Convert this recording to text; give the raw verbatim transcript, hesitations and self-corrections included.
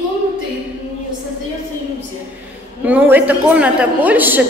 Комнаты создается иллюзия. Ну, эта комната больше.